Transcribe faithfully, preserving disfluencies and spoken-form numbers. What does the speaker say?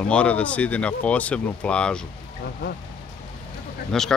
Mora da se ide na posebnu plažu. Aha. Znaš kako?